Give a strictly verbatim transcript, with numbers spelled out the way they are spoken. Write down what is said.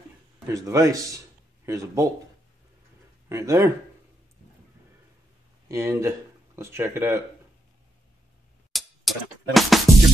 Here's the vise. Here's a bolt right there. And let's check it out.